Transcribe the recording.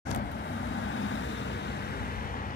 (no speech)